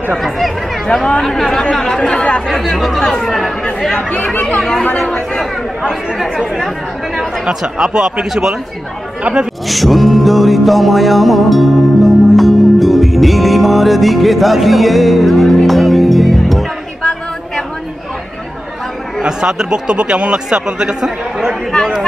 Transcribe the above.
যেমন আচ্ছা আপু, আপনি কিছু বলেন। আপনার সুন্দরী তমায় আমার, তুমি নীলিমার দিকে তাকিয়ে। আর স্যারদের বক্তব্য কেমন লাগছে আপনাদের কাছে?